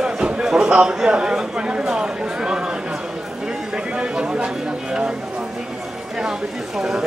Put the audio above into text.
थोड़ा साफ दिया।